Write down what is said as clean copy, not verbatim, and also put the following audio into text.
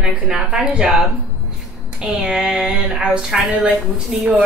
I could not find a job, and I was trying to like move to New York.